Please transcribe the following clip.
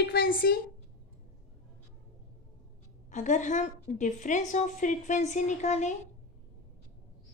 Frequency, अगर हम difference of frequency निकालें।